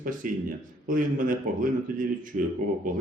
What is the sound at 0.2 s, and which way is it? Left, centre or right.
Speech, right.